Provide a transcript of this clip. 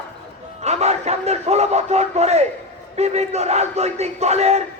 আমার সামনে 16 বছর ধরে বিভিন্ন রাজনৈতিক দলের।